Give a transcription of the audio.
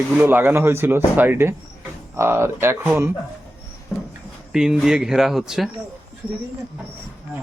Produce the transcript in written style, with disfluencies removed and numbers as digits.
এগুলো লাগানো হয়েছিল সাইডে, আর এখন টিন দিয়ে ঘেরা হচ্ছে।